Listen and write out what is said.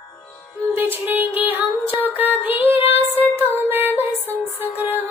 बिछड़ेंगे हम जो कभी रास्तों में, मैं संग संग।